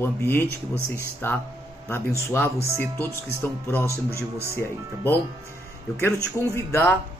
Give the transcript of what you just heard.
O ambiente que você está, vai abençoar você, todos que estão próximos de você aí, tá bom? Eu quero te convidar.